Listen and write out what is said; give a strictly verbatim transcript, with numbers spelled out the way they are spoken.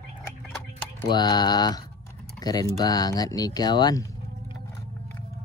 Wah, keren banget nih kawan.